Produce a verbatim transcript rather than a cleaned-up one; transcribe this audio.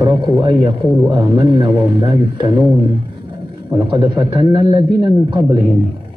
Yutraku ay yaqulu amanna wa hum la yuftanun. Wa laqad fatanna alladziina min qablihim.